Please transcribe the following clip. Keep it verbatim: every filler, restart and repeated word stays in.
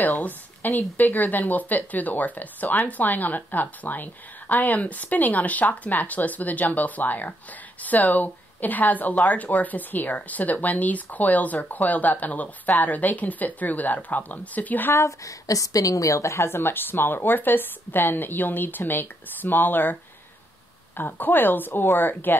Coils any bigger than will fit through the orifice. So I'm flying on a, uh, flying. I am spinning on a Schacht Matchless with a jumbo flyer. So it has a large orifice here so that when these coils are coiled up and a little fatter, they can fit through without a problem. So if you have a spinning wheel that has a much smaller orifice, then you'll need to make smaller uh, coils or get